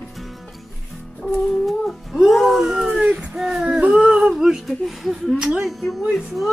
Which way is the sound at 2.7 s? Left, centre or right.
Right.